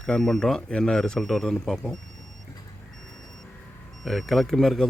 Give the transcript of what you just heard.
Scan பண்ணுறோம், என்ன result வருதுன்னு பார்ப்போம். கிழக்கு மேற்கு.